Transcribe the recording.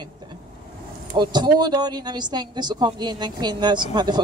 Inte. Och 2 dagar innan vi stängde så kom det in en kvinna som hade fått